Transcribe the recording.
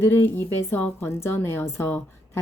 그들의 입에서 건져내어서.